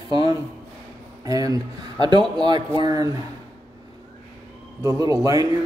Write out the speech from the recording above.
Fun. And I don't like wearing the little lanyard.